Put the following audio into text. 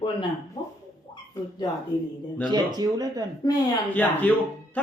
พุ่นน่ะโอ้สุดยอดอีหลีเด้อ นั่น เฉียดชิวเลยตัวนี้ แม่น เฉียดคิ้ว